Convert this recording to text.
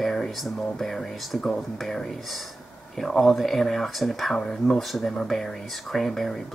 Berries, the mulberries, the goldenberries, you know, all the antioxidant powders, most of them are berries, cranberry,